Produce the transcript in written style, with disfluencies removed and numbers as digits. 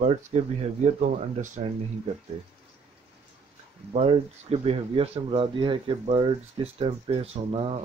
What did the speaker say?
Birds के behaviour को understand नहीं करते। बर्ड्स के बिहेवियर से मुराद ये है कि बर्ड्स किस टाइम पे सोना।